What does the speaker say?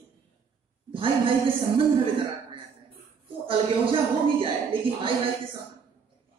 भाई भाई के संबंध में भी दरार पड़ जाता है। तो अलगौजा हो भी जाए लेकिन भाई भाई के संबंध।